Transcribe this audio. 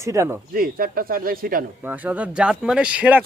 ছিটানো। জি, চারটা চার জায়গায় ছিটানো। মাশাআল্লাহ, জাত মানে সেরা।